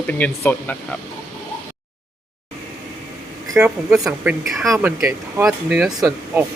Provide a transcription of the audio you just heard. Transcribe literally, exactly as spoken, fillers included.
เป็นเงินสดนะครับ ครับผมก็สั่งเป็นข้าวมันไก่ทอดเนื้อส่วนอก